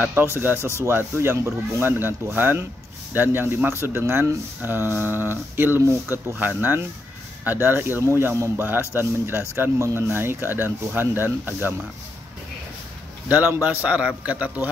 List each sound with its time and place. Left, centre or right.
0.1 s a man's voice: right
13.3 s a man's voice: right